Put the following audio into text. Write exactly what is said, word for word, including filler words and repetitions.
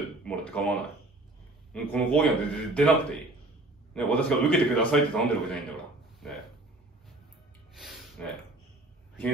もらって構わない。うん、この講義なんて出なくていい。ね、私が受けてくださいって頼んでるわけじゃないんだから。ね。ね。